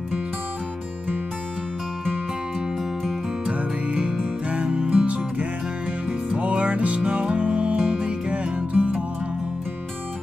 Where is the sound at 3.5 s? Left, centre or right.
Right.